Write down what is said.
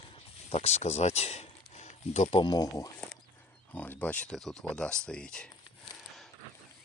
Так сказати, допомогу. Ось бачите, тут вода стоїть.